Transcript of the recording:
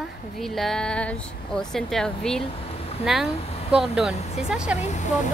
Village o Centerville ng Cordon. C'est ça, chérie? Cordon.